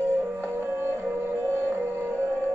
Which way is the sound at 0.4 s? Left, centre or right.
Right.